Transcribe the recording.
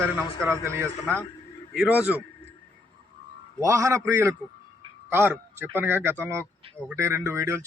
నమస్కారాలు తెలియజేస్తున్నా. ఈరోజు వాహన ప్రియులకు కారు చెప్పనుగా, గతంలో 1-2 వీడియోలు.